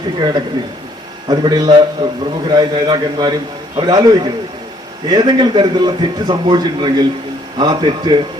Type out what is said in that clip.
കിടക്കുന്നില്ല. അതിവിടെയുള്ള പ്രമുഖരായ നേതാക്കന്മാരും അവരാലോചിക്കണം. ഏതെങ്കിലും തരത്തിലുള്ള തെറ്റ് സംഭവിച്ചിട്ടുണ്ടെങ്കിൽ ആ തെറ്റ്